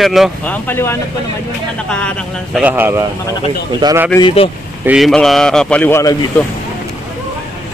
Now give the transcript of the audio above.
No? Oh, ang paliwanag ko naman yung mga nakaharang lang sa Nakaharang. Mga Okay. Punta natin dito. May mga paliwanag dito.